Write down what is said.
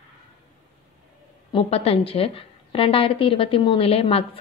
35. 2023-ലെ.